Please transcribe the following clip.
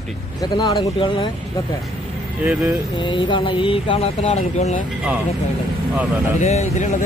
ഇതൊക്കെ നാടൻ കുട്ടികളാണ്. ഇതൊക്കെ ഏത് ഈ കാണാത്ത നാടൻ കുട്ടികളാണ് ഇതൊക്കെ ഉള്ളത്. ഇതിലുള്ളത്.